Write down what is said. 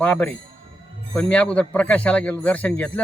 बाबरे. पण मी अगोदर प्रकाशाला गेलो, दर्शन घेतलं.